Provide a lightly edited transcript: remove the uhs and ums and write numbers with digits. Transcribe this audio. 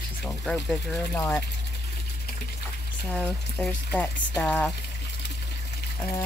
She's going to grow bigger or not. So there's that stuff.